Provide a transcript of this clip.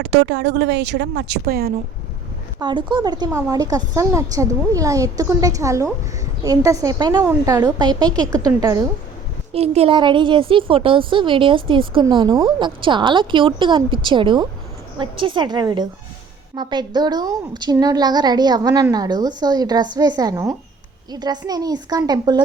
వాటితోటి అడుగులు వేయించడం మర్చిపోయాను. పడుకోబెడితే మా వాడికి అస్సలు నచ్చదు. ఇలా ఎత్తుకుంటే చాలు, ఎంతసేపైనా ఉంటాడు, పై పైకి ఎక్కుతుంటాడు. ఇంక ఇలా రెడీ చేసి ఫొటోస్ వీడియోస్ తీసుకున్నాను. నాకు చాలా క్యూట్గా అనిపించాడు. వచ్చేసాడు రా వీడు. మా పెద్దోడు చిన్నోడులాగా రెడీ అవ్వనన్నాడు. సో ఈ డ్రెస్ వేశాను. ఈ డ్రెస్ నేను ఇస్కాన్ టెంపుల్లో.